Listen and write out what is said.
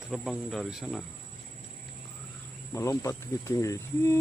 Terbang dari sana, melompat tinggi-tinggi.